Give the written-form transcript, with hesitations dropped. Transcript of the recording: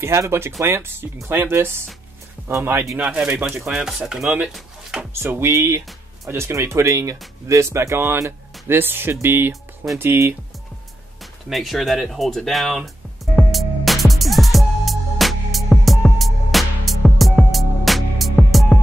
If you have a bunch of clamps, you can clamp this. I do not have a bunch of clamps at the moment, so we are just going to be putting this back on. This should be plenty to make sure that it holds it down.